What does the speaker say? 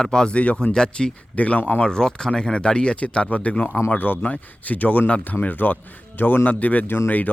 তার পাশ দিয়ে যখন যাচ্ছি দেখলাম আমার রথখানা এখানে দাঁড়িয়ে আছে। তারপর দেখলাম আমার রথ নয়, সেই জগন্নাথ ধামের রথ। জগন্নাথ দেবের জন্য এই।